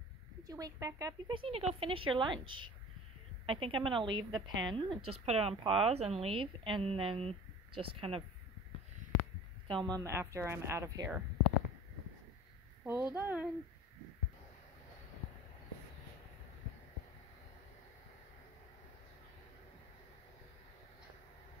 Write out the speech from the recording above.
Did you wake back up? You guys need to go finish your lunch. I think I'm going to leave the pen, just put it on pause and leave, and then just kind of film them after I'm out of here. Hold on.